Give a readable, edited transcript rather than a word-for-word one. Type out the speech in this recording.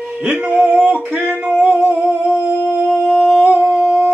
日の家の。